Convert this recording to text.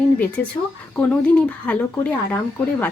বেঁচেছো, কোনোদিনই ভালো করে আরাম করে।